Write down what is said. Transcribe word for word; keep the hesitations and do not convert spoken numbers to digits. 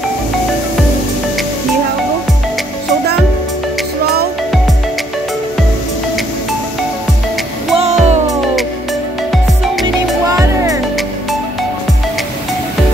See how go? Slow down. Slow. Whoa! So many water.